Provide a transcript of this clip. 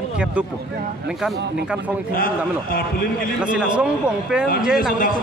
Kep dopo. Ningkan pho ingthim damlo. Lasi laso angbong pen je nanglitum.